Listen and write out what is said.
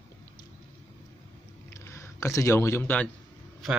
Cách sử dụng thì chúng ta pha.